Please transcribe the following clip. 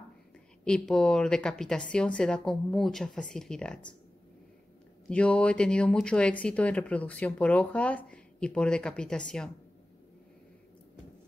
Y por decapitación se da con mucha facilidad. Yo he tenido mucho éxito en reproducción por hojas y por decapitación.